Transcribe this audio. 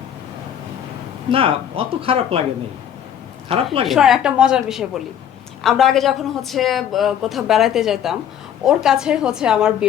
না, অত খারাপ লাগে নাই, খারাপ লাগে। শোন, একটা মজার বিষয় বলি। আমরা আগে যখন হচ্ছে কোথাও বেড়াইতে যেতাম, ওর কাছে হচ্ছে আমার।